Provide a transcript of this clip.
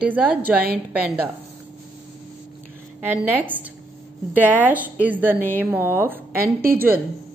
Is a giant panda. And next, dash is the name of antigen.